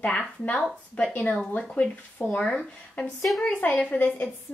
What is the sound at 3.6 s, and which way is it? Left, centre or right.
Speech, left.